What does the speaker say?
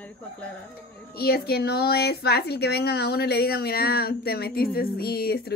Y es que no es fácil que vengan a uno y le digan, mira, te metiste y destruiste.